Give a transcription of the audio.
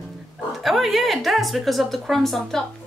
Oh yeah, it does because of the crumbs on top.